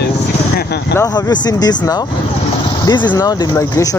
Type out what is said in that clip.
Now, have you seen this now? This is now the migration.